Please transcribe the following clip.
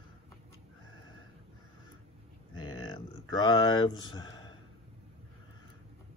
And the drives.